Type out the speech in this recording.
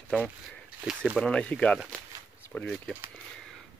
Então tem que ser banana irrigada. Você pode ver aqui, ó.